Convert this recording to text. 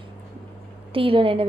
టీలోనైనా.